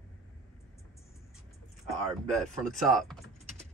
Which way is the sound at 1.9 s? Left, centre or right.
Centre.